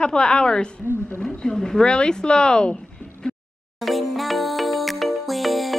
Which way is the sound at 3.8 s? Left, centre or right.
Centre.